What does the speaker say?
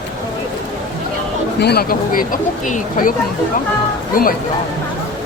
영훈 아까 거기 떡볶이 가격 한번 볼까? 너무 맛있더라.